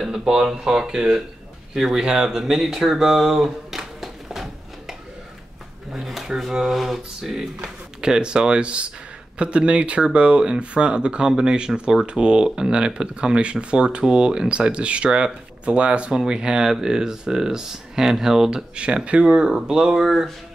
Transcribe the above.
In the bottom pocket, here we have the mini turbo. Mini turbo, let's see. Okay, so I put the mini turbo in front of the combination floor tool, and then I put the combination floor tool inside the strap. The last one we have is this handheld shampooer or blower.